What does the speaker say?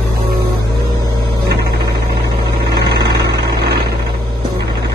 (no speech)